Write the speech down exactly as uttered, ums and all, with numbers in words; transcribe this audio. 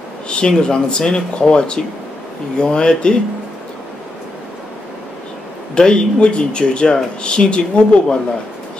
싱 랑센 고와지 용에디 다이 무진 저자 싱지 ngo보발라.